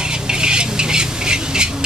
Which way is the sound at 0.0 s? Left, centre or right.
Right.